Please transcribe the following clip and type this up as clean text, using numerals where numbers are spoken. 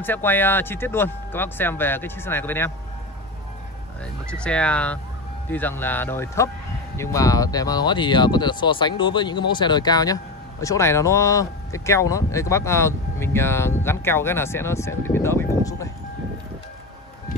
Sẽ quay chi tiết luôn các bác xem về cái chiếc xe này của bên em. Đấy, một chiếc xe tuy rằng là đời thấp nhưng mà để mà nói thì có thể so sánh đối với những cái mẫu xe đời cao nhé. Ở chỗ này là nó cái keo nó đây các bác, mình gắn keo cái là nó sẽ bị đỡ bị bung xuống đây.